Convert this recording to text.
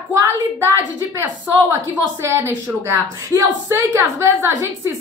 Qualidade de pessoa que você é neste lugar. E eu sei que às vezes a gente se